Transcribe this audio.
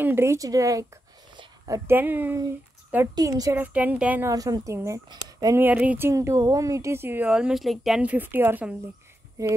Reached like 10:30 instead of 10:10 or something, man. When we are reaching to home, it is almost like 10:50 or something.